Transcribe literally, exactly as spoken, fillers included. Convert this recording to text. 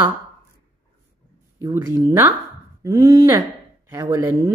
يولي لنا ن، ها ولا.